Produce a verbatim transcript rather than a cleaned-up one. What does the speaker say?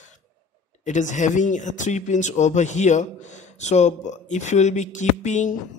It is having three pins over here. So if you will be keeping